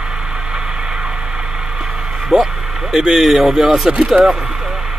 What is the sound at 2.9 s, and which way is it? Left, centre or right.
Speech, centre.